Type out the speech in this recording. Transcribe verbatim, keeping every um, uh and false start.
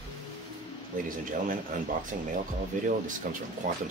Ladies and gentlemen, unboxing mail call video. This comes from Quantum.